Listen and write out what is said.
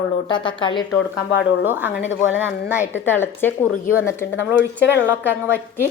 കേട്ടോ, തക്കാളി ഇട്ട് കൊടുക്കാൻ പാടുള്ളൂ. അങ്ങനെ ഇതുപോലെ നന്നായിട്ട് തിളച്ച് കുറുകി വന്നിട്ടുണ്ട്. നമ്മൾ ഒഴിച്ച വെള്ളമൊക്കെ അങ്ങ് വറ്റി.